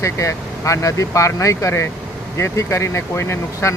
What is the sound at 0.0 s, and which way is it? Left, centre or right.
Speech, left.